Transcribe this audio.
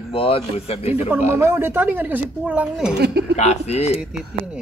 Bot, buset. Ini depan rumah Maya udah tadi nggak dikasih pulang nih. Kasih. Si Titi nih.